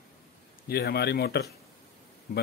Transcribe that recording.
ये हमारी मोटर।